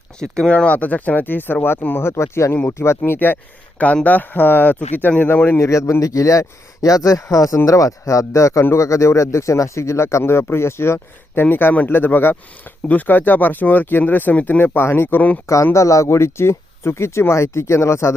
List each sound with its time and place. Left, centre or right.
0.2 s speech: centre
0.5 s speech: left
2.0 s speech: left
3.1 s speech: left
5.5 s speech: left
11.4 s speech: left
14.6 s speech: left
15.7 s speech: left